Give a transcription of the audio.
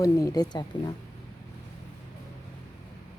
นนี้เด้อจ้ะพี่น้อง